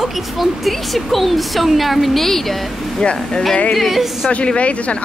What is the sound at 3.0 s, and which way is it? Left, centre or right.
Speech, left.